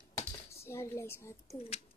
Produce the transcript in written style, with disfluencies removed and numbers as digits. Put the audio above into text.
Saya ada lagi satu.